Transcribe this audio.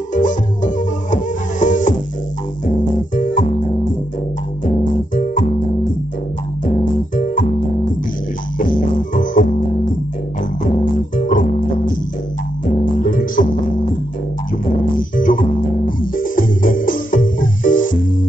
This is the sound of Andrew Production Remix Jumbo.